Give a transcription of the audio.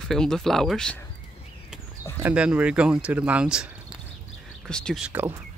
Film the flowers and then we're going to the Mount Kosciuszko.